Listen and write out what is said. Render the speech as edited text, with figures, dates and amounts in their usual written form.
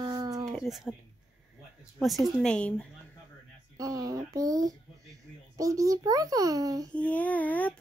Let's get this one. What's his name? Baby brother. Yeah.